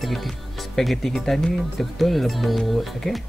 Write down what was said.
spaghetti kita ni betul-betul lembut. Okey.